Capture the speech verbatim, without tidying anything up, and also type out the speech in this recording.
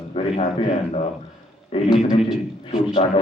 Very happy and eighteenth నుంచి shoot start.